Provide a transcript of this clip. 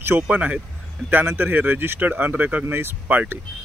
54 आहेत. आणि त्यानंतर हे रजिस्टर्ड अनरेकग्नाइज पार्टी.